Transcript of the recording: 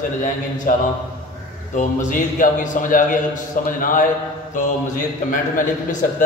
चले जाएंगे इंशाअल्लाह। तो मज़ीद क्या आपकी समझ आ गई? अगर समझ ना आए तो मज़ीद कमेंट में लिख भी सकता।